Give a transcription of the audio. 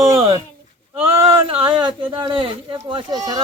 અન આયા તે દાડે એક વાસે.